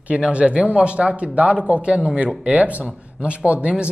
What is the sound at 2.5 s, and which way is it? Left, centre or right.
Speech, right.